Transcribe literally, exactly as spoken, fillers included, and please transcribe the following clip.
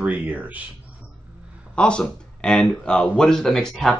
Three years. Awesome. And uh, what is it that makes Cap